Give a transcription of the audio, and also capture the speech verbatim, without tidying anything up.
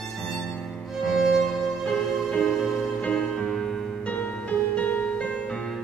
(no speech)